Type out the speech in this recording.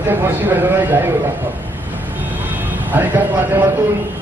प्रत्येक वर्षी वेगवेगळे जाहीर होत असतात आणि त्याच माध्यमातून.